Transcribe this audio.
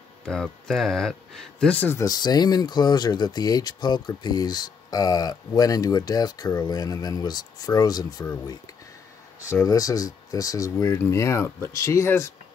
About that. This is the same enclosure that the H. pulchripes went into a death curl in and then was frozen for a week. So this is weirding me out. But she has